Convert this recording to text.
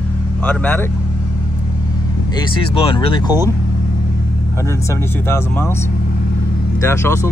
Automatic. AC's blowing really cold. 172,000 miles. Dash also